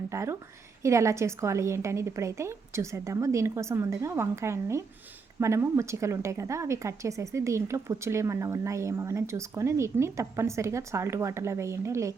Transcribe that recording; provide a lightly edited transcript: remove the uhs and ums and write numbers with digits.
అంటారు. ఇది ఎలా చేసుకోవాలి ఏంటి అనేది ఇప్పుడైతే చూసేద్దాము. దీనికోసం ముందుగా వంకాయల్ని మనము ముచ్చికలు ఉంటాయి కదా, అవి కట్ చేసేసి దీంట్లో పుచ్చులు ఏమన్నా ఉన్నాయేమో అని చూసుకొని వీటిని తప్పనిసరిగా సాల్ట్ వాటర్లో వేయండి.